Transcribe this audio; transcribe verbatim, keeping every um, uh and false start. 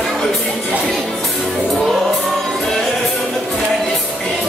What can it be?